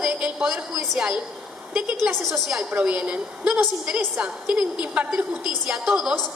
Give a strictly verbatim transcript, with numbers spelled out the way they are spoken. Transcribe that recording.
Del Poder Judicial, ¿de qué clase social provienen? No nos interesa. Tienen que impartir justicia a todos.